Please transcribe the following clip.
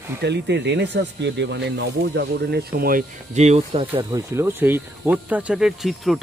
ইটালিতে রেনেসাঁস পিরিয়ডে মানে নবজাগরণের সময় যে অত্যাচার হয়েছিল সেই অত্যাচারের চিত্রটা।